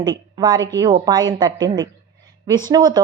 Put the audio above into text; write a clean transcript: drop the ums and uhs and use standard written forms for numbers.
వారికి ఉపాయం తట్టింది. విష్ణువుతో.